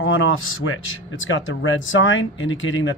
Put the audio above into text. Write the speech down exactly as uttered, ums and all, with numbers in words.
On-off switch. It's got the red sign indicating that